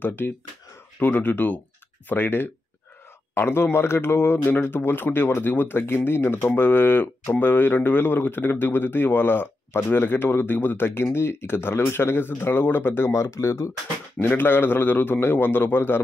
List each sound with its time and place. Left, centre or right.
0.0 s a man's voice: left